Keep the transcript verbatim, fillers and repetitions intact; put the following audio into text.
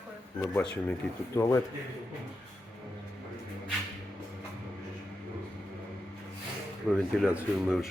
Ми бачимо, який тут туалет. Про вентиляцію ми вже.